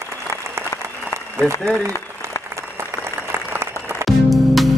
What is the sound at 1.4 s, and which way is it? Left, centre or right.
Speech, centre.